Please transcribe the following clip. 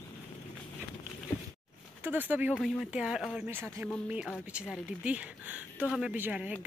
तो दोस्तों अभी हो गई हूँ तैयार और मेरे साथ है मम्मी और पीछे जा रही दीदी। तो हमें भी जा रहे हैं।